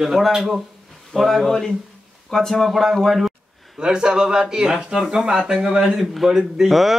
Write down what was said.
पढाएको अलि कक्षामा पढाएको white master कम आतंकवादी बढी।